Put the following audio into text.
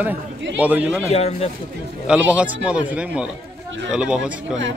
Bodirgilar ne? Yarim deb. Hali baho chiqmadi o'xshaydi bular. Hali baho chiqqani yo'q.